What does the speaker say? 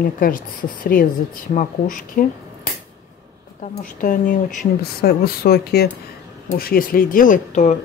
Мне кажется, срезать макушки, потому что они очень высокие. Уж если и делать, то